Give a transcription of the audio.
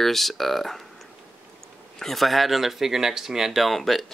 If I had another figure next to me, I don't, but